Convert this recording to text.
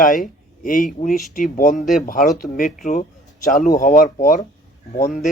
এই 19টি বন্দে ভারত মেট্রো চালু হওয়ার পর বন্দে।